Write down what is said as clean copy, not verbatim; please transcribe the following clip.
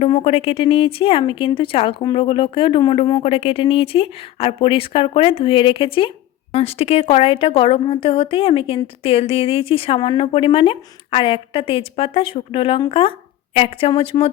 ডুমো করে কেটে নিয়েছি। আমি কিন্তু চাল কুমড়োগুলোকেও ডুমো ডুমো করে কেটে নিয়েছি আর পরিষ্কার করে ধুয়ে রেখেছি। ননস্টিকের কড়াইটা গরম হতে হতেই আমি কিন্তু তেল দিয়ে দিয়েছি সামান্য পরিমাণে, আর একটা তেজপাতা, শুকনো লঙ্কা, এক চামচ মতো।